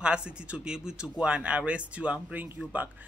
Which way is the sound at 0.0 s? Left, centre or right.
Centre.